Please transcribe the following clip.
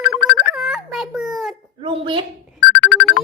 ลุงฮอกใบบืด ลุงวิทย์